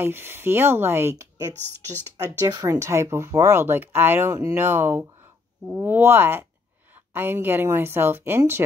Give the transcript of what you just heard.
I feel like it's just a different type of world. Like, I don't know what I am getting myself into.